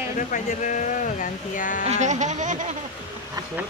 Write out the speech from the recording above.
Udah Pak Jero, gantian.